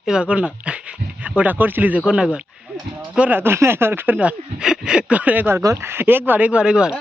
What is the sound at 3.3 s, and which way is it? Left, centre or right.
Speech, right.